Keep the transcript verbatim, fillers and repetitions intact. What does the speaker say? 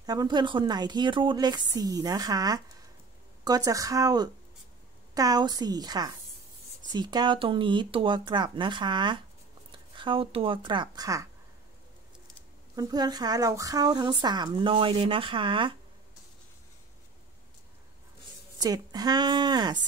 ถ้าเพื่อนๆคนไหนที่รูดเลขสี่นะคะ ก็จะเข้า เก้าสี่ค่ะ สี่เก้าตรงนี้ตัวกลับนะคะ เข้าตัวกลับค่ะ เพื่อนๆคะเราเข้าทั้งสามนอยเลยนะคะ เจ็ดห้า